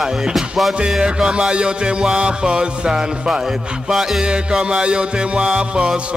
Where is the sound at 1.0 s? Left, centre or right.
Right.